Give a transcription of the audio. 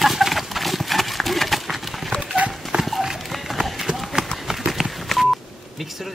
Mixer.